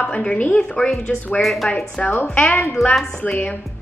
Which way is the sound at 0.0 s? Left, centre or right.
Left.